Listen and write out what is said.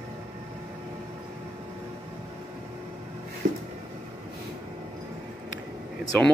It's almost